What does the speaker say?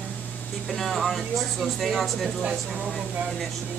Keeping on it, so staying on schedule is kind of like an issue.